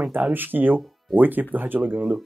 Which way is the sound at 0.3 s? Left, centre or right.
Right.